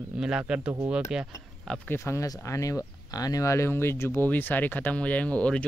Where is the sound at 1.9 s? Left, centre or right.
Left.